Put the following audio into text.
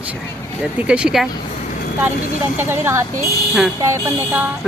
अच्छा, ती कशी काय? कारण की मी त्यांच्याकडे राहते. त्या पण एका.